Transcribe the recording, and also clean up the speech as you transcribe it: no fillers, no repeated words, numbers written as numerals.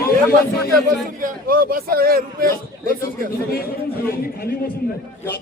बसून घ्या, बसून घ्या. ओ बसा, ए रुपेश, बसून घ्या. खाली बसून जा.